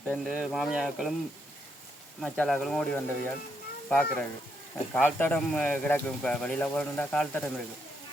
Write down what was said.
ரெண்டு மாமியாக்களும் மச்சாலாக்களும் ஓடி வந்தவையால் பார்க்குறாங்க. கால் தடம் கிடக்கும். இப்போ வெளியில் போகணுன்னா கால் தடம் இருக்குது.